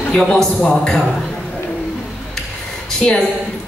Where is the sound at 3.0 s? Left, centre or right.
Centre.